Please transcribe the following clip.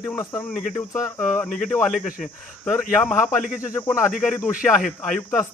नसताना निगेटिव्ह आले कसे? तर या महापालिकेचे जे कोण अधिकारी दोषी आहेत, आयुक्त.